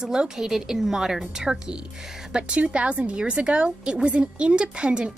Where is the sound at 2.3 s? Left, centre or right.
Right.